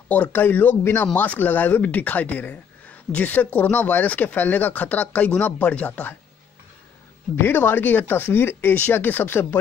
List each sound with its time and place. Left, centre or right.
0.1 s speech: left
7.3 s speech: left